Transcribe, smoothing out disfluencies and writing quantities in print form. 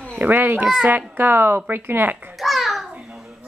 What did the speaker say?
Get ready, get set, go. Break your neck. Go!